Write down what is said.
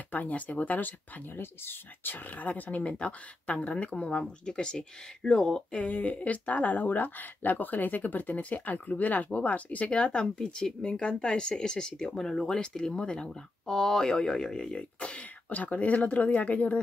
España se vota a los españoles. Es una chorrada que se han inventado tan grande como vamos, yo qué sé. Luego, esta, la Laura, la coge y le dice que pertenece al Club de las Bobas y se queda tan pichi. Me encanta ese sitio. Bueno, luego el estilismo de Laura. ¡Ay, ay, ay, ay, ay! ¿Os acordáis el otro día que yo os